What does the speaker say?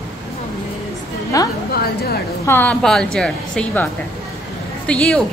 हाँ बाल झाड़ो। हाँ बाल झाड़, सही बात है। तो ये हो गया।